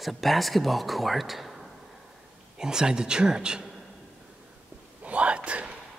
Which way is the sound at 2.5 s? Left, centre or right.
Centre.